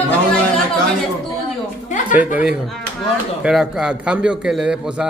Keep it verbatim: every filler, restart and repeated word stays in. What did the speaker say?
No, no es mecánico. Sí, te dijo. Pero a, a cambio que le dé posada.